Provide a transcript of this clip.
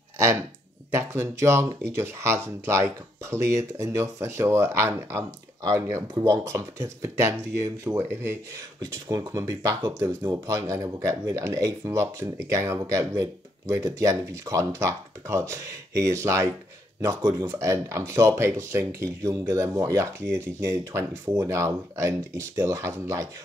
Declan John, he just hasn't like played enough, so and we want competition for Denver, so if he was just going to come and be back up, there was no point, and I will get rid. And Ethan Robson, again, I will get rid at the end of his contract because he is like not good enough, and I'm sure people think he's younger than what he actually is. He's nearly 24 now, and he still hasn't like